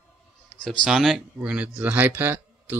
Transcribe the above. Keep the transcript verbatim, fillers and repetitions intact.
Subsonic, we're gonna do the high pass, the